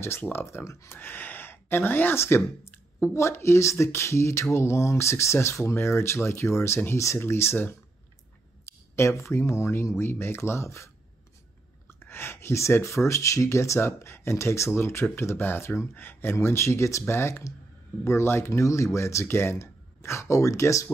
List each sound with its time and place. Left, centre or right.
0.0 s speech: left
0.9 s speech: left
11.9 s speech: left